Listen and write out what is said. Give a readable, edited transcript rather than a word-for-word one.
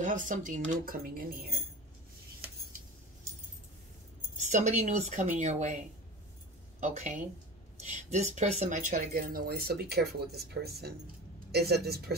You have something new coming in here. Somebody new is coming your way. Okay? This person might try to get in the way, so be careful with this person. Is that this person